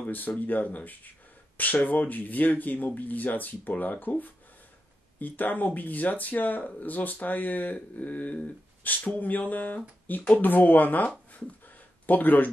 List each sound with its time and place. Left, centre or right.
0.0 s speech: left